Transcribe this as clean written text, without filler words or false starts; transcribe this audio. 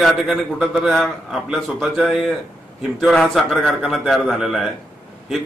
या ठिकाणी कुठंतरी आपल्या स्वतःच्या हिमतीवर हा साखर कारखाना तयार झालेला आहे. ही.